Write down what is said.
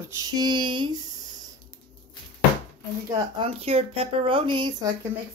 Cheese. And we got uncured pepperoni so I can make